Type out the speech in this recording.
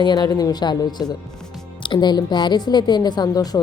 ഞാനൊരു നിമിഷം ആലോചിച്ചത്. എന്തായാലും പാരീസിലെത്തിയതിന്റെ സന്തോഷം.